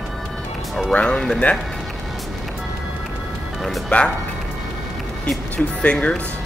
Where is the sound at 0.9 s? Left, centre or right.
Centre.